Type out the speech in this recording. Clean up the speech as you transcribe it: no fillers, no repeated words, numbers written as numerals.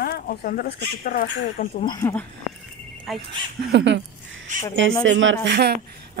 O son de los que tú te robaste con tu mamá. Ay. Perdón, no Marta.